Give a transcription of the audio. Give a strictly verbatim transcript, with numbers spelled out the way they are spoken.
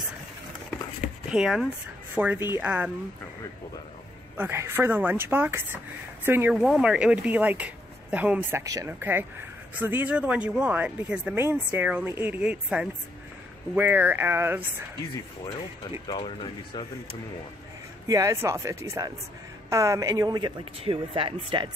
Pans for the, um... Oh, let me pull that out. Okay, for the lunchbox. So in your Walmart, it would be like the home section, okay? So these are the ones you want because the Mainstay are only eighty-eight cents, whereas... Easy foil at a dollar ninety-seven to more. Yeah, it's not fifty cents. Um, and you only get like two with that instead.